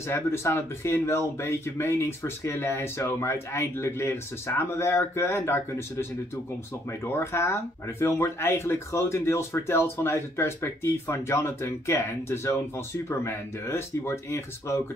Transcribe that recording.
Ze hebben dus aan het begin wel een beetje meningsverschillen en zo, maar uiteindelijk leren ze samenwerken en daar kunnen ze dus in de toekomst nog mee doorgaan. Maar de film wordt eigenlijk grotendeels verteld vanuit het perspectief van Jonathan Kent, de zoon van Superman dus. Die wordt ingesproken